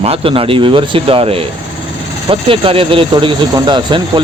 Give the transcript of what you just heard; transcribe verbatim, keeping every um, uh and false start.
ಮಾತನಾಡಿ ವಿವರಿಸಿದ್ದಾರೆ. ಪತ್ತೆ ಕಾರ್ಯದಲ್ಲಿ ತೊಡಗಿಸಿಕೊಂಡ ಸೆನ್ ಪೊಲೀಸ್.